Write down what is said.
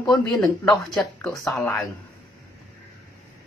ប្អូនវានឹងដុះចិត្តកុសលឡើង។